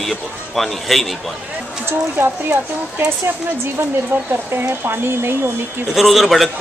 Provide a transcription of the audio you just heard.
ये पानी है ही नहीं। पानी जो यात्री आते हैं वो कैसे अपना जीवन निर्भर करते हैं पानी नहीं होने की वजह से? इधर उधर भटकते।